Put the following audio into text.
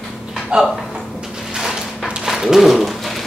Oh. Ooh.